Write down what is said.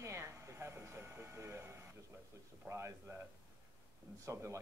It happened so quickly that I was just mostly surprised that something like